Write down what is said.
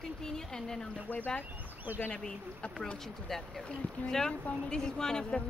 Continue, and then on the way back, we're gonna be approaching to that area. So this is one of the